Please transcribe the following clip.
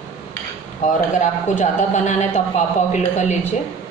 और अगर आपको ज़्यादा बनाना है तो आप पाव पाव किलो का लीजिए।